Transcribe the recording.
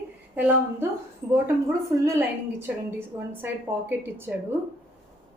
ఎలా ఉందో. బాటమ్ కూడా ఫుల్ లైనింగ్ ఇచ్చాడండి. One side pocket ఇచ్చాడు.